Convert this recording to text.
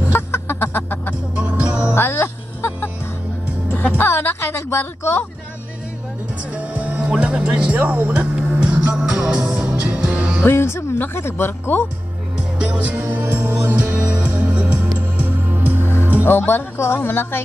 Ala. Ah, nakay nagbarko? Wala may bridge daw ako na. Uy, yun sa nakay nagbarko? Oh, barko, oh, manakay.